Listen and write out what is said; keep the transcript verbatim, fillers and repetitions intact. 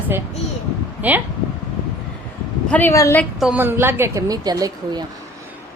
છે? હે, ફરી વાર લખ તો મને લાગે કે મીતે લખ્યું એમ.